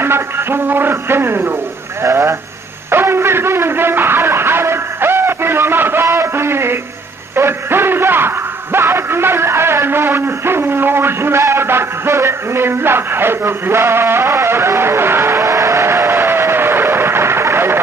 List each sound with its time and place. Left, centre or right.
0.0 s speech: right
2.9 s music: right
6.0 s a sound: right
15.4 s vehicle: right